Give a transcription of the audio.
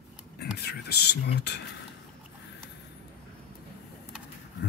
In through the slot.